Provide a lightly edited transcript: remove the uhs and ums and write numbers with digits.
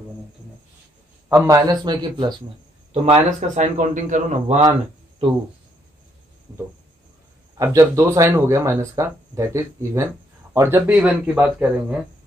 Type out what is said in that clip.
अब माइनस में कि प्लस में, तो माइनस का साइन काउंटिंग करो ना, 1 2 2। अब जब दो साइन हो गया माइनस का, that is even. और जब भी इवन की बात करेंगे।